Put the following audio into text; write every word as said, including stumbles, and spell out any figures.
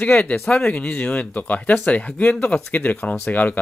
えてさんびゃくにじゅうよえんとか下手したらひゃくえんとかつけてる可能性があるか